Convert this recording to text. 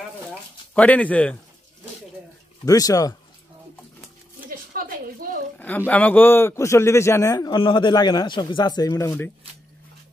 কয়টা নিছে? 200। আমাকে কুশলি বেশি আনে, অন্য হতে লাগে না, সবকিছু আছে মোটামুটি।